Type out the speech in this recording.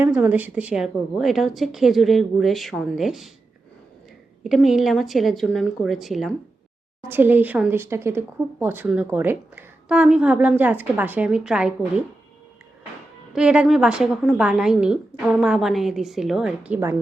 আমি তোমাদের সাথে শেয়ার করব। এটা হচ্ছে খেজুরের গুড়ের সন্দেশ। এটা মেইনলি আমার ছেলের জন্য আমি করেছিলাম। ছেলে এই সন্দেশটা খেতে খুব পছন্দ করে, তো আমি ভাবলাম যে আজকে বাসায় আমি ট্রাই করি। তো এটা আমি বাসায় কখনো বানাইনি, আমার মা বানিয়ে দিছিল আর কি।